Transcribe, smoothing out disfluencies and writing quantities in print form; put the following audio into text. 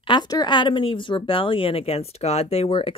After Adam and Eve's rebellion against God, they were